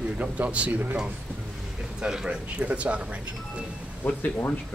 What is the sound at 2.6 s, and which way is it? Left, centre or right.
Speech, right.